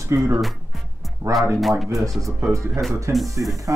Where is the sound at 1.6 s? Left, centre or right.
Centre.